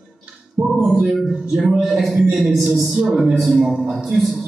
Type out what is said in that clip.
Pour conclure, j'aimerais exprimer mes sincères remerciements à tous ceux qui